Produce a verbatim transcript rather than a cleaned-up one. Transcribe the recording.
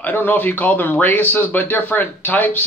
I don't know if you call them races, but different types.